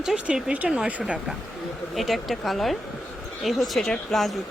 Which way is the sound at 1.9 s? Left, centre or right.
Centre.